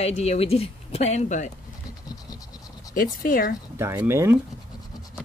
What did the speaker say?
Idea we didn't plan, but it's fair. Diamond.